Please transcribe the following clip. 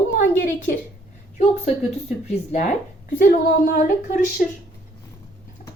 Olman gerekir. Yoksa kötü sürprizler güzel olanlarla karışır.